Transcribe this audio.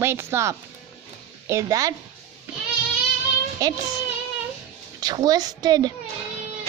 Wait, stop. Is that... It's twisted.